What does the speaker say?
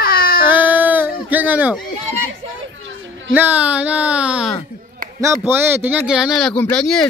¿Quién ganó? No, no. No podés, tenía que ganar la cumpleañera.